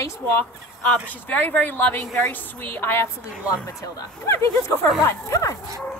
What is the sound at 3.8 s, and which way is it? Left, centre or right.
Speech, left.